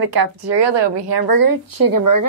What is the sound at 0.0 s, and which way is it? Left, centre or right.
Speech, right.